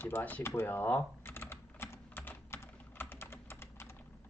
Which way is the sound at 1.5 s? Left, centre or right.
Left.